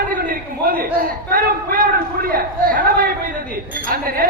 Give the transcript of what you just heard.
கொண்டிருக்கும் போது பெரும் புயலுடன் கூடிய கனமழை பெய்தது. அந்த.